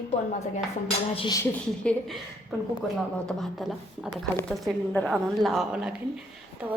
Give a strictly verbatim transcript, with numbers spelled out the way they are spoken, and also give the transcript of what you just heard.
पण माझा गॅस संपला, भाजी शिजली आहे, पण कुकर लावला होता भाताला. आता खालचा सिलेंडर आणून लावावं लागेल तेव्हा.